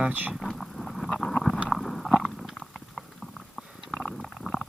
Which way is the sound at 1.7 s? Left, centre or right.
Centre.